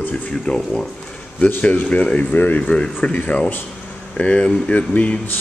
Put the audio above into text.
If you don't want. This has been a very, very pretty house, and it needs